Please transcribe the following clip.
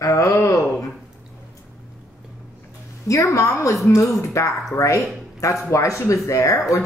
Oh. Your mom was moved back, right? That's why she was there? Or